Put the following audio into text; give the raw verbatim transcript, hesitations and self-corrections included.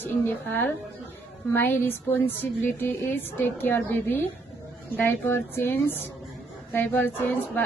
In Nepal. My responsibility is take care baby, diaper change, diaper change.